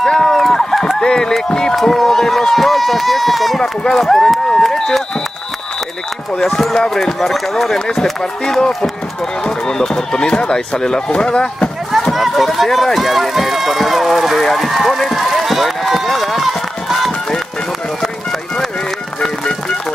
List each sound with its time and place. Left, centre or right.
0.0 s a sound: centre
1.0 s speech: centre
1.8 s speech: centre
4.5 s run: centre
6.3 s speech: centre
12.1 s speech: centre
14.7 s speech: centre
15.1 s run: centre